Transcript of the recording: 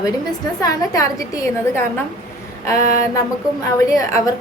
അവരും ബിസിനസ്സാണ് ടാർഗറ്റ് ചെയ്യുന്നത്. കാരണം നമുക്കും അവർക്ക്.